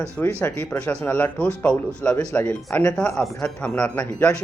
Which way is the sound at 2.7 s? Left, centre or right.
Left.